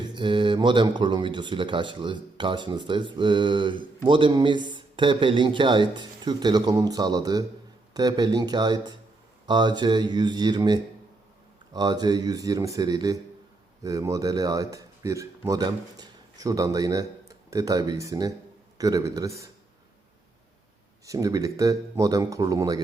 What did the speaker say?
Modem kurulum videosuyla karşınızdayız. Modemimiz TP-Link'e ait, Türk Telekom'un sağladığı TP-Link'e ait AC120 serili modele ait bir modem. Şuradan da yine detay bilgisini görebiliriz. Şimdi birlikte modem kurulumuna geçelim.